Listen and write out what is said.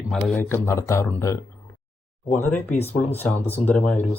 മലകയറ്റം നടത്താറുണ്ട്. വളരെ പീസ്ഫുള്ളും ശാന്തസുന്ദരമായ ഒരു